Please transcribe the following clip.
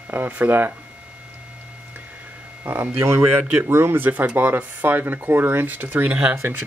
for that. The only way I'd get room is if I bought a 5¼ inch to 3.5 inch.